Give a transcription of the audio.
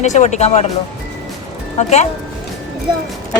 ശേഷം പൊട്ടിക്കാൻ പാടുള്ളൂ. ഓക്കെ.